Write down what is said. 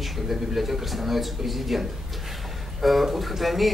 Когда библиотекарь становится президентом. Утхатами.